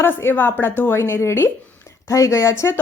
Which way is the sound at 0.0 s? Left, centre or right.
Left.